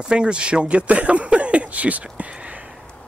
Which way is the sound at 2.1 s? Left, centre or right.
Right.